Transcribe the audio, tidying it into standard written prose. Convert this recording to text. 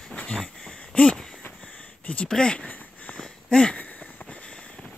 Hey, t'es-tu prêt? Hein?